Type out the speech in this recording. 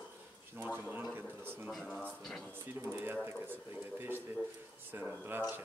Și nu în ultimul rând pentru Sfânta noastră Mănăstire, unde iată că se pregătește să îmbrace.